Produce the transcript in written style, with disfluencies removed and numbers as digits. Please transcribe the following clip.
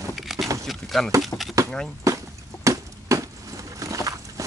រសជាតិវាកាន់តែឆ្ងាញ់។